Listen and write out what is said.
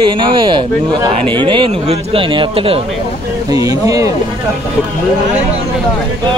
అయినావే నువ్వు, ఆయన అయినా నువ్వు ఎందుకు ఆయన వేస్తాడు ఏంటి?